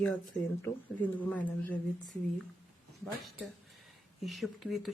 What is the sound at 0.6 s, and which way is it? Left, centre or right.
Speech, centre.